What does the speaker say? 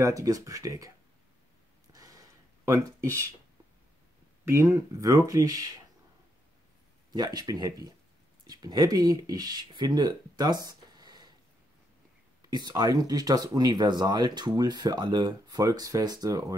Fertiges Besteck. Und ich bin wirklich, ja, ich bin happy. Ich bin happy. Ich finde, das ist eigentlich das Universaltool für alle Volksfeste.